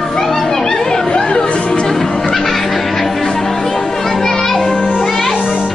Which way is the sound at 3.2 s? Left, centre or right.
Centre.